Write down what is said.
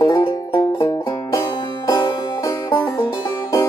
(no speech)